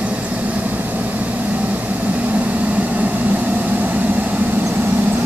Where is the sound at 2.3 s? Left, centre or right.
Right.